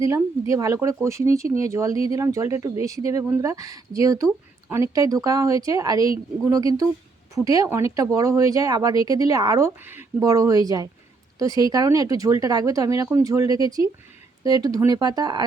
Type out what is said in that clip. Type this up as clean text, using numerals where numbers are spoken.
দিলাম, দিয়ে ভালো করে কষিয়ে নিয়েছি, নিয়ে জল দিয়ে দিলাম। জলটা একটু বেশি দেবে বন্ধুরা, যেহেতু অনেকটাই ধোকা হয়েছে। আর এইগুলো কিন্তু ফুটে অনেকটা বড় হয়ে যায়, আবার রেখে দিলে আরও বড় হয়ে যায়। তো সেই কারণে একটু ঝোলটা রাখবে। তো আমি এরকম ঝোল রেখেছি। তো একটু ধনে পাতা আর।